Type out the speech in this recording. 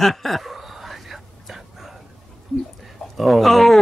Oh.